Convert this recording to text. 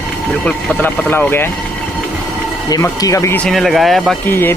बिल्कुल पतला पतला हो गया है। ये मक्की का भी किसी ने लगाया है, बाकी ये।